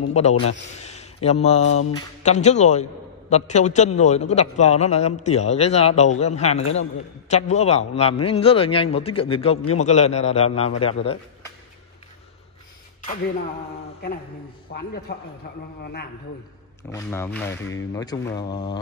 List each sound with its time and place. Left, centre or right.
0.1 s a man's voice: left
1.7 s a sound: left
2.0 s a man's voice: left
14.7 s a man's voice: left
16.9 s speech: centre